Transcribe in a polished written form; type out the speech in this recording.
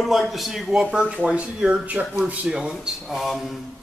I'd like to see you go up there twice a year, check roof sealants.